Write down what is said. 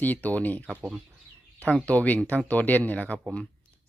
4 ตัวนี้ครับผม ทั้งตัววิ่งทั้งตัวเด่นนี่แหละครับผม